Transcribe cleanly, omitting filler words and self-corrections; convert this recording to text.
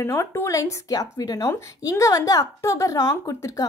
2 lines gap விடணும். இங்கே வந்து அக்டோபர் ராங் கொடுத்துருக்காங்க.